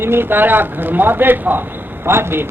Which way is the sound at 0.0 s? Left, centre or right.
Right.